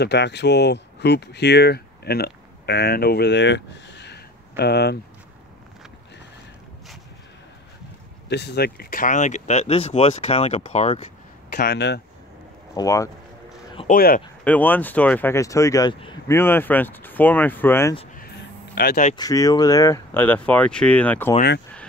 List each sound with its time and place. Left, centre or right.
0.0 s speech: left
8.3 s speech: left
11.5 s speech: left
12.7 s speech: centre
13.7 s speech: left
14.4 s speech: centre
18.8 s speech: left
19.1 s speech: centre